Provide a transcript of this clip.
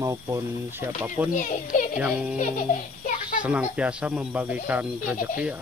Maupun siapapun yang senantiasa membagikan rezeki.